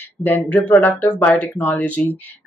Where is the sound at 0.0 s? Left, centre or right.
Left.